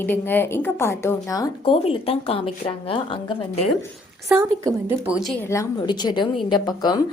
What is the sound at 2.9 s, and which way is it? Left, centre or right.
Speech, left.